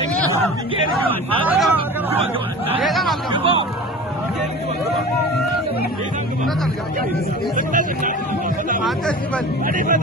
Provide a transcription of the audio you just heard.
አንተ እዚህ በል።